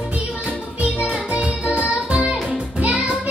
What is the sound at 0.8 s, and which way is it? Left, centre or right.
Music, right.